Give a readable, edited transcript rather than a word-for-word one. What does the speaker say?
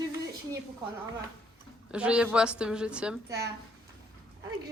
Grzyby się nie pokona, ona. Żyje własnym życiem. Tak. Ale